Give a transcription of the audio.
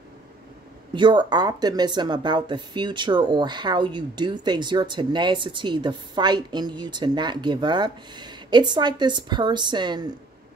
Your optimism about the future or how you do things, your tenacity, the fight in you to not give up. It's like this person